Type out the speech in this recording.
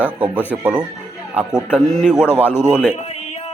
కొబ్బరి చిప్పలు. ఆ కొట్లన్నీ కూడా వాళ్ళ ఊరోళ్ళే.